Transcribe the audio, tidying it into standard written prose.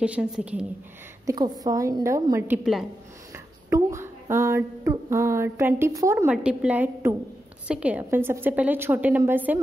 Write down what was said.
सीखेंगे। देखो, find multiply 2 24 multiply 2, ठीक है। अपन सबसे पहले छोटे नंबर से।